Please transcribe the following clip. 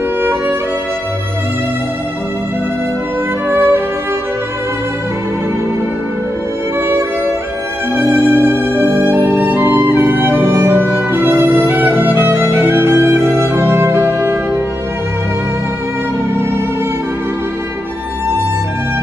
(no speech)